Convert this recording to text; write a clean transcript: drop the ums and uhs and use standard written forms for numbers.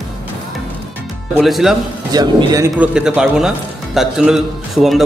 বলেছিলাম যে আমি বিরিয়ানি পুরো খেতে পারবো না, তার জন্য শুভমদা।